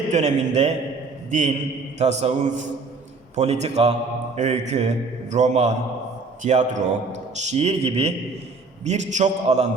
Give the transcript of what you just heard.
Döneminde din, tasavvuf, politika, öykü, roman, tiyatro, şiir gibi birçok alanda.